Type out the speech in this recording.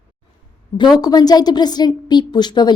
Block panchayat president P Pushpavalli.